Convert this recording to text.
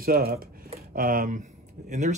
Up. And there's